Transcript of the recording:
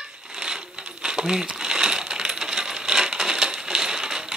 Quit.